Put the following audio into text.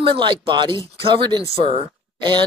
Human-like body, covered in fur, and